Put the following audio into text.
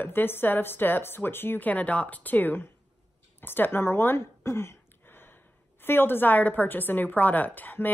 This set of steps, which you can adopt too. Step number 1, feel desire to purchase a new product.